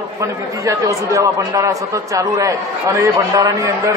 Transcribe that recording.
પણ વીતી જાય ત્યાં સુધી આવા ભંડારા સતત ચાલુ રહે અને એ ભંડારાની અંદર.